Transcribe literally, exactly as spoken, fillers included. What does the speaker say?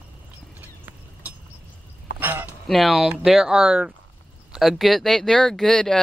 Now, there are a good, they, they're a good, uh,